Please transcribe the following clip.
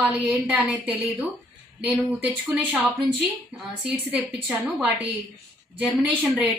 ఏంటి అనేది తెలియదు. నేను తెచ్చుకునే షాప్ నుంచి సీడ్స్ తెప్పించాను. వాటి జర్మినేషన్ రేట్.